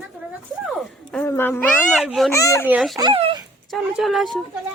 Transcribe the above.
আর মাম্মা আমার বোন গিয়ে নিয়ে আসলো। চলো চলো আসো।